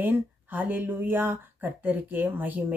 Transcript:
ஹல்லேலூயா. கர்த்தருக்கே மகிமை.